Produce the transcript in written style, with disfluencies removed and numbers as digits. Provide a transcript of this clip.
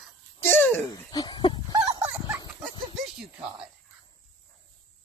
Dude! That's the fish you caught.